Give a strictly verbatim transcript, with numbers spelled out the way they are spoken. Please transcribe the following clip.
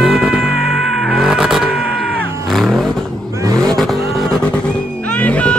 There you go!